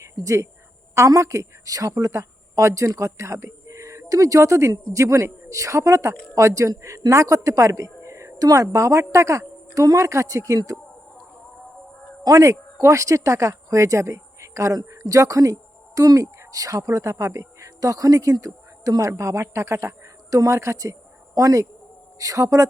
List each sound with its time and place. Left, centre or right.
0.0 s a woman's voice: right
12.2 s speech: right